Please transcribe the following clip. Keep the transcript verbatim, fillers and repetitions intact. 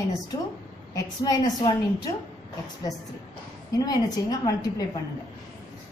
Minus two x minus one into x plus three. இனிமேல் என்ன செய்யுங்க? மல்டிப்ளை பண்ணுங்க.